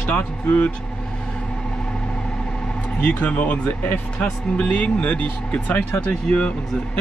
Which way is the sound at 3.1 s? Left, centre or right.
Left.